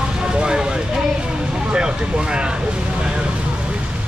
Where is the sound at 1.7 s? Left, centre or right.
Centre.